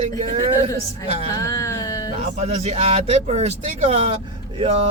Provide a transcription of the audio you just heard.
Girls. I pass. Nakapasa si ate, first take ah. Yo.